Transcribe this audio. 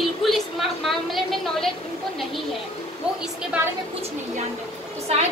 बिल्कुल इस मामले में नॉलेज उनको नहीं है, वो इसके बारे में कुछ नहीं जानते। तो शायद।